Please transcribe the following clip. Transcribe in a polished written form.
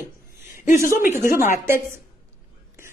Ils se sont mis quelque chose dans la tête.